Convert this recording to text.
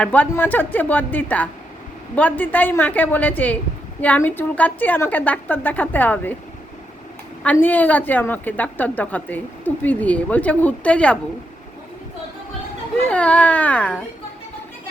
আর বদমাছ হচ্ছে বদ্দিতা। বদ্দিতাই মাকে বলেছে যে আমি চুলকাচ্ছি, আমাকে ডাক্তার দেখাতে হবে। আর নিয়ে গেছে আমাকে ডাক্তার দেখাতে টুপি দিয়ে, বলছে ঘুরতে যাব। হ্যাঁ।